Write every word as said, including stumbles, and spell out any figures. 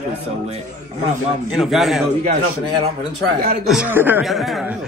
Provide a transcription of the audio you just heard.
So wet. My mama, you gotta go. You gotta I'm finna, I'm finna try. You gotta go. You gotta try.